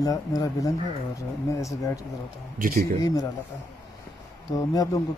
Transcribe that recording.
मेरा बिलंग है और मैं as a guide इधर होता हूँ। जी ठीक है। यही मेरा इलाका है। तो मैं आप लोगों को।